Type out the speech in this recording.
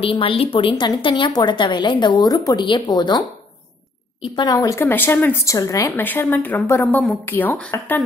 மல்லிப்பொடின்னு தனித்தனியாக போட தேவையில்லை, இந்த ஒரு பொடியே போதும். இப்போ நான் உங்களுக்கு மெஷர்மெண்ட்ஸ் சொல்கிறேன். மெஷர்மெண்ட் ரொம்ப ரொம்ப முக்கியம். கரெக்டாக.